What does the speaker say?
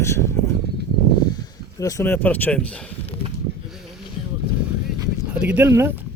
Biraz sonra yaparız çayımızı. Hadi gidelim lan.